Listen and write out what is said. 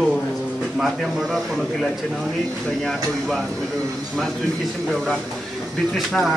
माध्यमबाट पनौतीलाई चिनाउने र यहाँको युवाहरूमा जुन किसिमको एउटा वितृष्णा।